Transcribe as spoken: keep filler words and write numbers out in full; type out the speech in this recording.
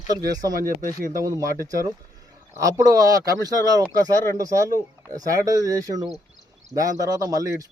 మొత్తం చేస్తామని చెప్పేసి ఇంతకుముందు మాట ఇచ్చారు. అప్పుడు ఆ కమిషనర్ గారు ఒక్కసారి రెండు సార్లు శానిటైజ్ చేసిండు. దాని తర్వాత మళ్ళీ.